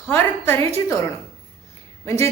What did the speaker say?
हर तऱ्हेची तोरणं, म्हणजे.